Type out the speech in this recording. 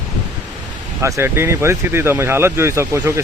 આ શેરડીની પરિસ્થિતિ તમે હાલત જોઈ શકો છો કે.